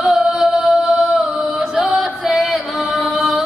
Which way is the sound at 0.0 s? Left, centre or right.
Right.